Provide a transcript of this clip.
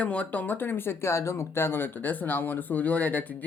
39 ನಿಮಿಷಕ್ಕೆ ಅದು ಮುಕ್ತಾಯಗೊಳ್ಳುತ್ತದೆ. ಸೊ ನಾವು ಒಂದು ಸೂರ್ಯೋದಯದ ತಿಥಿ.